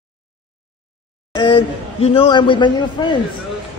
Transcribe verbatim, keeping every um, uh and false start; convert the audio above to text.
And you know, I'm with my new friends.